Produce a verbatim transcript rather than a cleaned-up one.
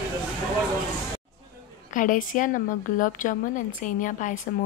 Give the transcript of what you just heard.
கடைசியாக நம்ம குலாப் ஜாமுன் அண்ட் சேமியா பாயசம்.